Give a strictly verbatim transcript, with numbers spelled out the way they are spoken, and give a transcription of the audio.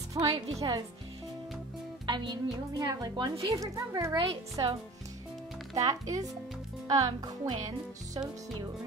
Point because, I mean, you only have like one favorite member, right? So that is um, Quinn, so cute.